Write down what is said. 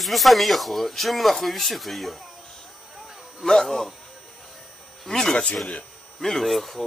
С нами ехала. Чем нахуй висит ее? На... Милюс. Хотели. Милюс.